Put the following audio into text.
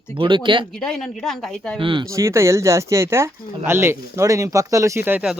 ಬುಡಕ್ಕೆ. ಒಂದೊಂದ್ ಗಿಡ ಇನ್ನೊಂದ್ ಗಿಡ ಹಂಗ ಆಯ್ತಾವೆ. ಶೀತ ಎಲ್ಲಿ ಜಾಸ್ತಿ ಐತೆ ಅಲ್ಲಿ ನೋಡಿ, ನಿಮ್ಮ ಪಕ್ಕದಲ್ಲೂ ಶೀತ ಐತೆ ಅದು.